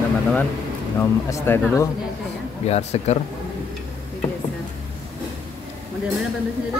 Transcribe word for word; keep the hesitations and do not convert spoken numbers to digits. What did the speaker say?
Teman-teman, minum es teh dulu biar seger. Digeser. Model-model sendiri.